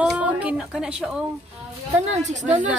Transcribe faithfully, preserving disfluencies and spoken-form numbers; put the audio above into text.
Oh, kina, kana siya oh. Tanan, six dollars.